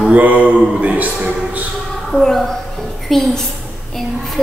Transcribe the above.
Grow these things. Grow trees and.